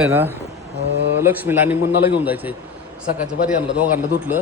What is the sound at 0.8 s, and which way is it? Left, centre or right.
Speech, right.